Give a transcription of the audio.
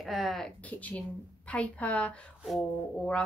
Kitchen paper or